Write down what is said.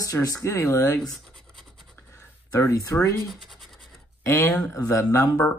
Mr. Skinny Legs, 33, and the number